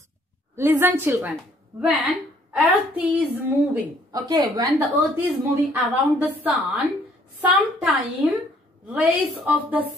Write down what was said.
Listen children, when Earth is moving, okay, when the Earth is moving around the sun, sometime rays of the